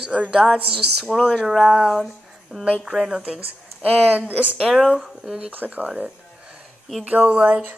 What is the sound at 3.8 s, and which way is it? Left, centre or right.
Speech, right.